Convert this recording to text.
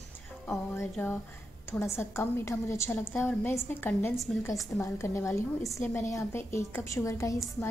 और थोड़ा सा कम मीठा मुझे अच्छा लगता है। और मैं इसमें कंडेंस मिल्क का इस्तेमाल करने वाली हूँ, इसलिए मैंने यहाँ पे 1 कप शुगर का ही इस्तेमाल।